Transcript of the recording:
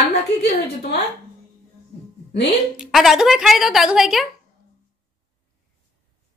রান্না কি কি হয়েছে তোমার নীল? আর দাদু ভাই খাইয়ে দাও দাদু ভাইকে।